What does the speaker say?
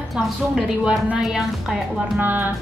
Langsung dari warna yang kayak warna